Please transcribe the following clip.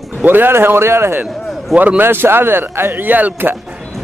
Waryaadhahen, waryaadhahen, war meesha adeer ay ciyaalka.